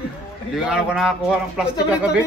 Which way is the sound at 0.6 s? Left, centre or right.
Centre.